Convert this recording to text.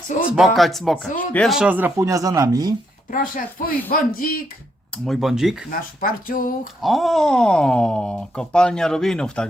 Cuddo, Smokać, smokać. Cuddo. Pierwsza zdrapunia za nami. Proszę, twój bądzik. Mój bądzik. Nasz parciuch. O, kopalnia rubinów tak.